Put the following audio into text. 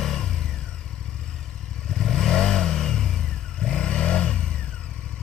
(no speech)